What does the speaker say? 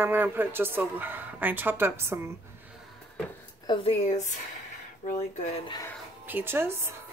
I'm going to put just a, I chopped up some of these really good peaches.